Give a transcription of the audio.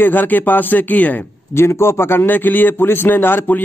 के घर के पास से की है, जिनको पकड़ने के लिए पुलिस ने नहर पुलिया।